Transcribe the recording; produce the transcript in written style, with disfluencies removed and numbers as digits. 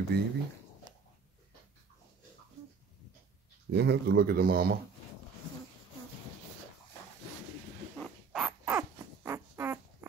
Baby. You don't have to look at the mama.